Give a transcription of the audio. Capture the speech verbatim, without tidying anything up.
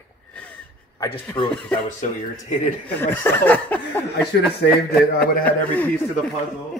I just threw it because I was so irritated at myself. I should have saved it. I would have had every piece to the puzzle.